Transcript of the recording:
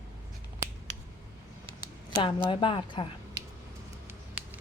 300 บาทค่ะ